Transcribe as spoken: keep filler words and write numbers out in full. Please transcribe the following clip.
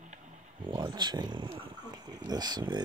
Watching this video.